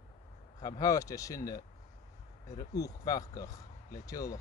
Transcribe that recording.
Chaidh am pàiste as sine air a uchd-bhacach le teaghlach.